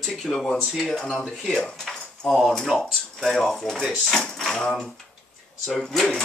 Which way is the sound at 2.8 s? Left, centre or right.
Centre.